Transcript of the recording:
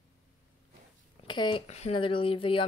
Okay, another deleted video.